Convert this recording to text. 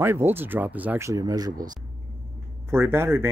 My voltage drop is actually immeasurable. For a battery bank.